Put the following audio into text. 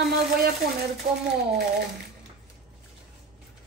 Nada más voy a poner como